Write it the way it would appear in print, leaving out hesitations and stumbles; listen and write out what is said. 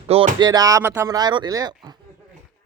โกรธเจดามาทำร้ายรถอีกแล้ว